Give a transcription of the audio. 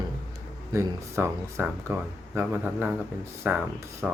1 2 3 ก่อน แล้วบรรทัดล่างก็เป็น 3 2